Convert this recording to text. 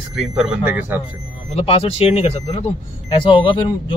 Screen पर बंदे के हिसाब से। मतलब पासवर्ड शेयर नहीं कर सकते ना तुम, ऐसा होगा फिर जो।